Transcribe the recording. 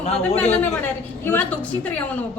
ಮಗನ ಮೇಲನ ಮಾಡ್ಯಾರಿ. ಇವ ದುಗ್ಸಿದ್ರಿ ಅವನು ಒಬ್ಬ.